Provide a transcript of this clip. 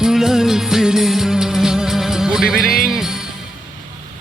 Good evening.